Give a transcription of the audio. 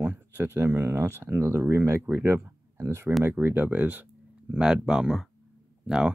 So today I'm going to announce another remake redub, and this remake redub is Mad Bomber. Now,